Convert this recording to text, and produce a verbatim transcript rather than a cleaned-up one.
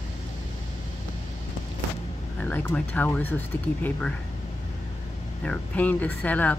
I like my towers of sticky paper. They're a pain to set up.